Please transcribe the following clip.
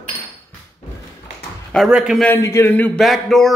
I recommend you get a new back door.